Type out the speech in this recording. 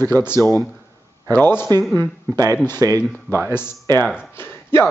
Konfiguration herausfinden. In beiden Fällen war es R. Ja,